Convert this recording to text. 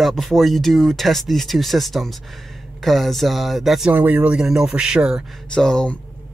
Up before you do test these two systems, because that's the only way you're really going to know for sure. So.